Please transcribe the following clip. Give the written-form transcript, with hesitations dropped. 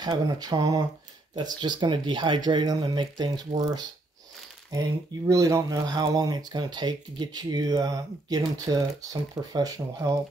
Having a trauma, that's just going to dehydrate them and make things worse. And you really don't know how long it's going to take to get them to some professional help.